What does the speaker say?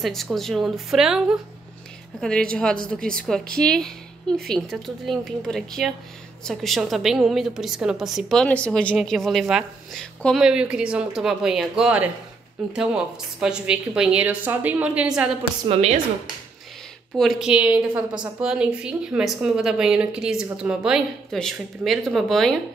Tá descongelando o frango. A cadeira de rodas do Cris ficou aqui. Enfim, tá tudo limpinho por aqui, ó. Só que o chão tá bem úmido, por isso que eu não passei pano. Esse rodinho aqui eu vou levar. Como eu e o Cris vamos tomar banho agora, então, ó, vocês podem ver que o banheiro eu só dei uma organizada por cima mesmo, porque ainda falta passar pano, enfim. Mas como eu vou dar banho no Cris e vou tomar banho, então a gente foi primeiro tomar banho.